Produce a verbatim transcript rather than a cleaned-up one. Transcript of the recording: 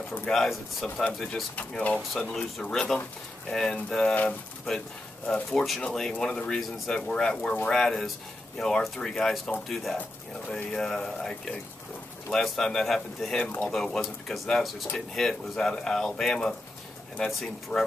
From guys, it's sometimes they just, you know, all of a sudden lose their rhythm. And uh, but uh, fortunately, one of the reasons that we're at where we're at is, you know, our three guys don't do that. You know, they uh, I, I, last time that happened to him, although it wasn't because of that, it was just getting hit, was out of Alabama, and that seemed forever.